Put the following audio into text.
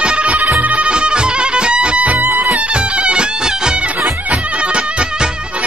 (no speech)